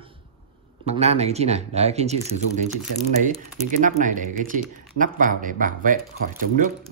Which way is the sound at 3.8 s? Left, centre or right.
Right.